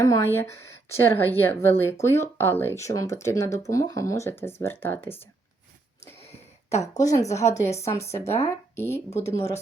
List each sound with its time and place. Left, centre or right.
0.0 s speech: centre
6.1 s a sound: left
6.7 s speech: centre
9.0 s speech: left